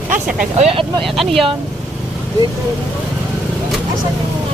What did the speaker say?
Kasya, kasya. Oy, ano yon? Asan yung